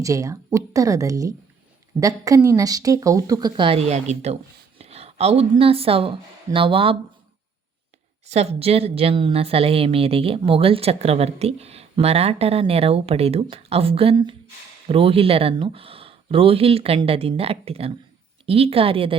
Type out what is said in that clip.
ವಿಜಯ ಉತ್ತರದಲ್ಲಿ ದಖ್ಖನ್ನಿನಷ್ಟೇ ಕೌತುಕಕಾರಿಯಾಗಿದ್ದವು. ಔದ್ನ ನವಾಬ್ ಸಫ್ದರ್ ಜಂಗ್ನ ಸಲಹೆಯ ಮೇರೆಗೆ ಮೊಘಲ್ ಚಕ್ರವರ್ತಿ ಮರಾಠರ ನೆರವು ಪಡೆದು ಅಫ್ಘನ್ ರೋಹಿಲರನ್ನು ರೋಹಿಲ್ಖಂಡದಿಂದ ಅಟ್ಟಿದನು. ಈ ಕಾರ್ಯದಲ್ಲಿ.